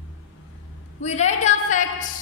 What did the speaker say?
We read a fact.